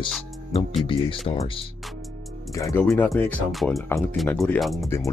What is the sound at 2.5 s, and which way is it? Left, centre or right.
Speech, centre.